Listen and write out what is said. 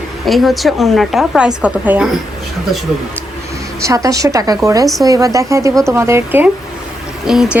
এই হচ্ছে ওড়নাটা। প্রাইস কত ভাইয়া? 2700 টাকা। 2700 টাকা করে। সো এবার দেখাই দিব তোমাদেরকে এই যে।